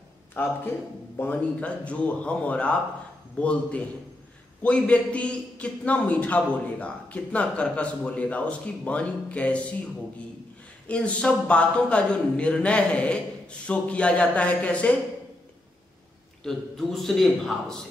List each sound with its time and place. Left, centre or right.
0.4 s a man's voice: left
10.9 s a man's voice: centre
16.4 s a man's voice: centre